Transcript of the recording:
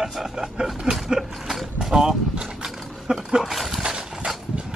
Ja.